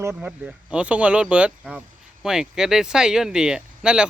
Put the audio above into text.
รถหมดเด้ โอ้ ส่งว่ารถเบิด ครับ ห้วย ก็ได้ใช้อยู่นั่นดี นั่นแหละ